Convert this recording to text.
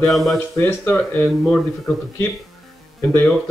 They are much faster and more difficult to keep, and they often